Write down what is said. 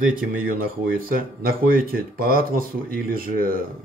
Этим ее находится. Находите по атласу или же